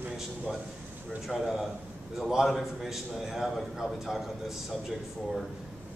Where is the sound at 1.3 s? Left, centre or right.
Centre.